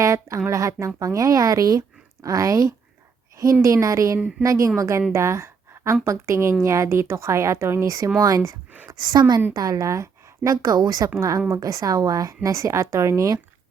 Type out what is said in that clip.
Ang lahat ng pangyayari ay hindi na rin naging maganda ang pagtingin niya dito kay Attorney Simons. Samantala, nagkausap nga ang mag-asawa na si Attorney.